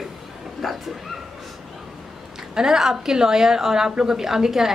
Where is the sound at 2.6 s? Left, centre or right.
Centre.